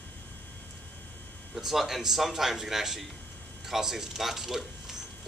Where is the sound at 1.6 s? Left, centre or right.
Centre.